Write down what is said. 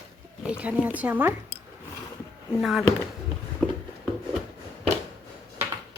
এখানে আছে আমার নাড়ু।